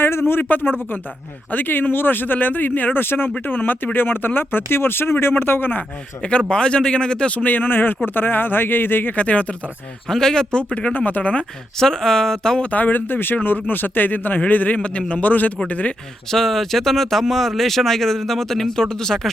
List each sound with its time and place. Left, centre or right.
0.0 s speech: left
6.5 s a man's voice: centre; by 9.1 s left
9.1 s a man's voice: left
10.1 s a man's voice: centre; by 11.4 s left
11.8 s a man's voice: centre
12.7 s speech: left
16.3 s speech: centre